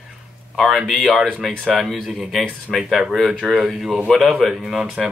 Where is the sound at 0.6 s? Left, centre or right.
Centre.